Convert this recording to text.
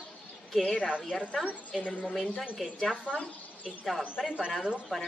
Que era abierta en el momento en que Jafar estaba preparado para